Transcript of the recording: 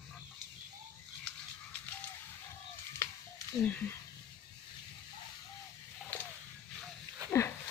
นะคะ